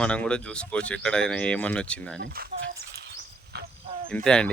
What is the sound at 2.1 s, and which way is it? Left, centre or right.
Speech, right.